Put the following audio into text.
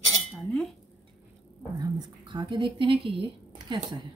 डालें और हम इसको खा के देखते हैं कि ये कैसा है।